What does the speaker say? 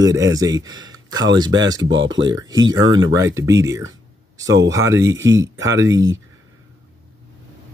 As a college basketball player. He earned the right to be there. So how did he?